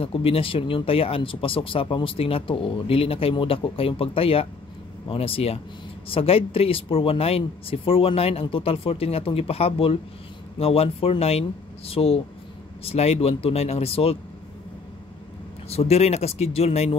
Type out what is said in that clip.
Nga kombinasyon inyong tayaan, so pasok sa pamusting nato o dili na kay mo dako kayong pagtaya, mao na siya. Sa guide 3 is 419. Si 419 ang total 14 nga atong gipahabol nga 149, so slide 129 ang result. So diri naka-schedule 91.